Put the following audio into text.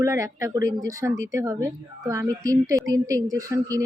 একটা করে ইঞ্জেকশন দিতে হবে। তো আমি তিনটে তিনটে ইঞ্জেকশন কিনে।